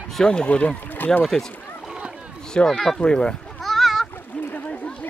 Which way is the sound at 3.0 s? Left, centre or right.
Centre.